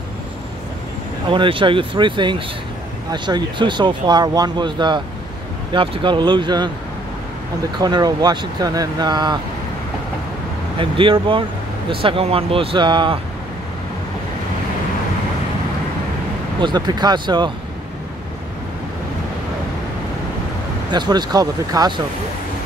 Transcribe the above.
I wanted to show you three things. I showed you two so far. One was the optical illusion on the corner of Washington and Dearborn. The second one was the Picasso. That's what it's called, the Picasso.